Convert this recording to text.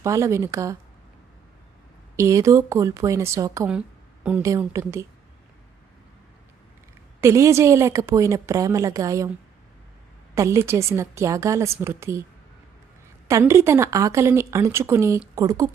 బాష్పాల వెనుక ఏదో కోల్పోయిన శోకం ఉండే ఉంటుంది. తెలియజేయలేకపోయిన ప్రేమల గాయం, తల్లి చేసిన త్యాగాల స్మృతి, తండ్రి తన ఆకలిని అణుచుకుని కొడుకు.